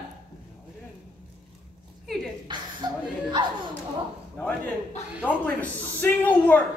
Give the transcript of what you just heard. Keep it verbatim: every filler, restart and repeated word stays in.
No, I didn't. You did. No, I didn't. No, I didn't. Don't believe a single word.